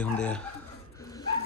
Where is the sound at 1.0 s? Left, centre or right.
Centre.